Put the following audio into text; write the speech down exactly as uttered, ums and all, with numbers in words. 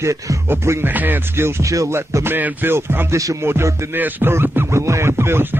Or bring the hand skills, chill, let the man build. I'm dishing more dirt than there's earth in the landfills.